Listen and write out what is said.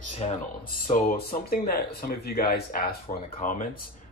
Channel. So something that some of you guys asked for in the comments.